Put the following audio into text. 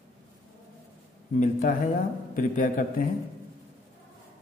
मिलता है या प्रिपेयर करते हैं।